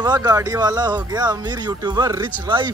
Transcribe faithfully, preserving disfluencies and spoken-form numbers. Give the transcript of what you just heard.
गाड़ी वाला हो गया अमीर YouTuber, rich life.